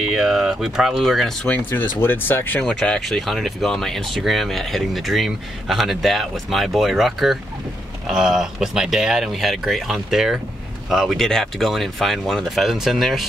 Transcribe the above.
We probably were gonna swing through this wooded section, which I actually hunted. If you go on my Instagram at Hitting the Dream, I hunted that with my boy Rucker, with my dad, and we had a great hunt there. We did have to go in and find one of the pheasants in there.